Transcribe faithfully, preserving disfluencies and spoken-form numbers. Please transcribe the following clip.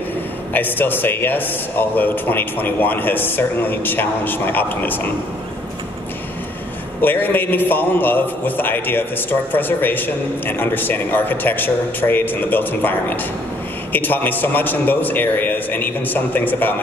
I still say yes, although twenty twenty-one has certainly challenged my optimism. Larry made me fall in love with the idea of historic preservation and understanding architecture, trades, and the built environment. He taught me so much in those areas and even some things about my